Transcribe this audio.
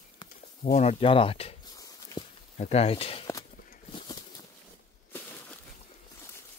Huonot jalat ja kädet.